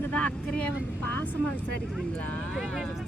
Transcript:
தான் அக்கறையா வந்து பாசமா விசாரிக்கிறீங்களா?